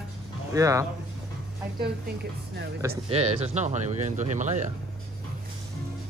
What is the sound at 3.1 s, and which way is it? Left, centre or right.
Speech, centre.